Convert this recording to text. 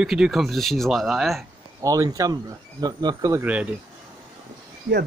You could do compositions like that, eh? All in camera, no colour grading. Yeah,